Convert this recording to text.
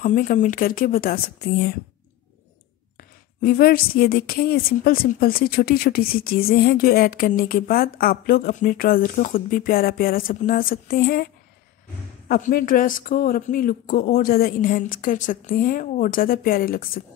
हमें कमेंट करके बता सकती हैं। व्यूअर्स, ये देखें, ये सिंपल सिंपल सी छोटी छोटी सी चीज़ें हैं जो ऐड करने के बाद आप लोग अपने ट्राउज़र को ख़ुद भी प्यारा प्यारा सा बना सकते हैं, अपने ड्रेस को और अपनी लुक को और ज़्यादा इन्हेंस कर सकते हैं और ज़्यादा प्यारे लग सकते।